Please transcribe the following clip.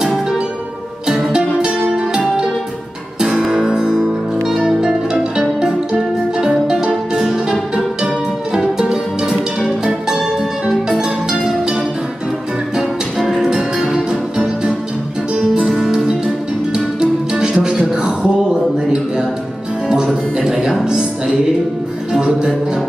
Что ж так холодно, ребят? Может, это я старею, может, это